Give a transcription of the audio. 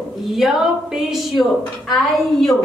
یا پیش یو. ایو.